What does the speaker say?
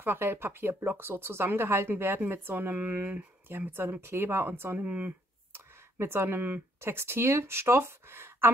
Aquarellpapierblock so zusammengehalten werden mit so einem, ja, mit so einem Kleber und mit so einem Textilstoff.